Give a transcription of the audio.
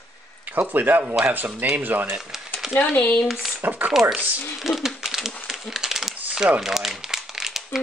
Hopefully that one will have some names on it. No names. Of course. So annoying.